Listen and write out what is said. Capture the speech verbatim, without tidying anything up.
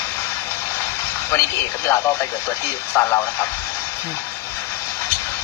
วันนี้พี่เอกกับพี่ลาก็ไปเปิดตัวที่ซานเรานะครับ ค่ะ